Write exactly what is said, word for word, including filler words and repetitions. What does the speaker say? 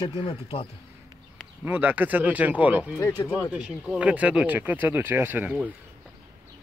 Centimetri toate. Nu, dar cât se duce încolo? trei centimetri. Și încolo. Cât se duce? Cât se duce? Ia să vedem. Mult.